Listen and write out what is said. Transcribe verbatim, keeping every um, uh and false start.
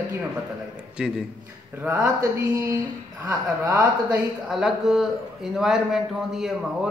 किवें पता लगदा? जी जी। रात ॾींहुं, रात दा एक अलग इन्वायरमेंट होंदी है, माहौल।